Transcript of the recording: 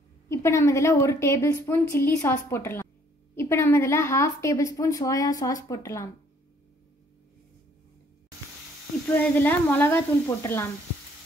இப்போ நம்ம இதில் 1 table spoon chilli sauce போட்டுடலாம். இப்போ நம்ம இதில் 1/2 table spoon soya sauce போட்டுடலாம். இப்போ இதில் மிளகாத்தூள் போட்டுடலாம்.